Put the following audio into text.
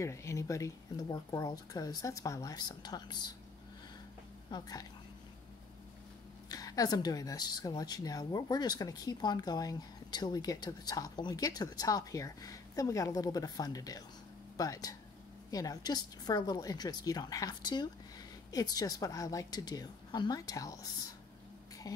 To anybody in the work world, because that's my life sometimes. Okay. As I'm doing this, just going to let you know, we're just going to keep on going until we get to the top. When we get to the top here, then we got a little bit of fun to do. But, you know, just for a little interest, you don't have to. It's just what I like to do on my towels. Okay.